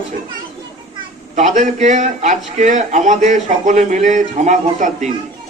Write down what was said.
তাদেরকে আজকে আমাদের সকলে মিলে ঝামা ঘষার দিন।